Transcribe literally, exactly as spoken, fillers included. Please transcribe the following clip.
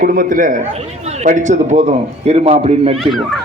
குடும்பத்தில் படித்தது போதும் இருமா அப்படின்னு நிறுத்திடுவோம்.